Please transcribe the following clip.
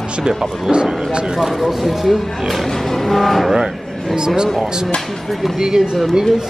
Should be a Papa Dulce there too. Papa Dulce too? Yeah. All right. This looks awesome. And then two freaking vegans and amigos.